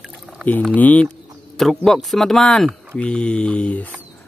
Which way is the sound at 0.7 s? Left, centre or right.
Left.